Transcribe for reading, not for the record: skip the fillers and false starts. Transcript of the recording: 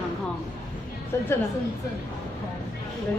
航空。深圳的。深圳航空。